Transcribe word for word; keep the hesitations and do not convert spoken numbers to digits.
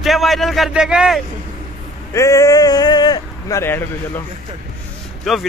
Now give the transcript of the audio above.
क्या वायरल कर देंगे? ए, ना रहने दो, चलो। तो।